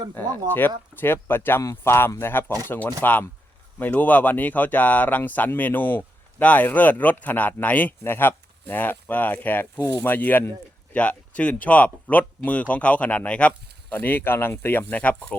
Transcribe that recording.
เชฟประจำฟาร์มนะครับของสงวนฟาร์ม ไม่รู้ว่าวันนี้เขาจะรังสรรค์เมนูได้เลิศรสขนาดไหนนะครับนะฮะว่าแขกผู้มาเยือนจะชื่นชอบรสมือของเขาขนาดไหนครับ ตอนนี้กำลังเตรียมนะครับโข